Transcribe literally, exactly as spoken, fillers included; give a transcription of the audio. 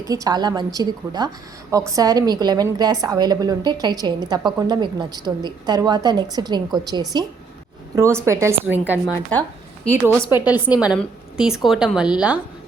చాలా మంచిది కూడా. ఒకసారి మీకు lemon grass available ఉంటే ట్రై చేయండి, తప్పకుండా మీకు నచ్చుతుంది. తర్వాత నెక్స్ట్ డ్రింక్ వచ్చేసి rose petals drink అనమాట. ఈ రోజ్ పెటల్స్ని మనం తీసుకోవటం వల్ల.